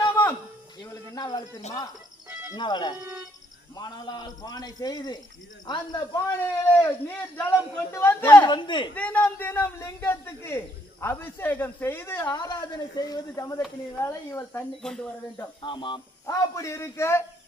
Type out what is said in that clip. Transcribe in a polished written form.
ஆமாம். இவளுக்கு என்ன வேலை தெரியுமா? என்ன வேலை? மணலால் பானை செய்து அந்த பானையிலே நீர் ஜலம் கொண்டு வந்து தினம் தினம் லிங்கத்துக்கு அபிஷேகம் செய்து ஆராதனை செய்வது ஜமதக்கினி வேலை. இவள் தண்ணி கொண்டு வர வேண்டும். ஆமாம். அப்படி இருக்க.